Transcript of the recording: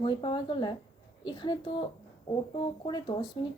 মই পাওয়াগোলা, এখানে তো অটো করে 10 মিনিট।